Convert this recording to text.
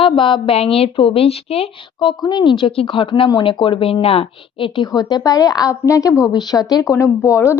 বা ব্যাঙের প্রবেশকে কখনোই নিছকই ঘটনা মনে করবেন না। এটি হতে পারে আপনাকে ভবিষ্যতের কোনো বড়।